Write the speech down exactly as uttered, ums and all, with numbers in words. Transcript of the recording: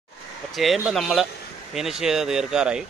അപ്പോൾ ചേമ്പ് നമ്മൾ ഫിനിഷ് ചെയ്ത് തീർക്കാറായി.